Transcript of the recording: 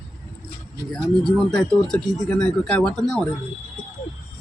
म्हणजे आम्ही जिवंत आहे तोवर चक्की येते का नाही काय वाटत नाही वाटेल.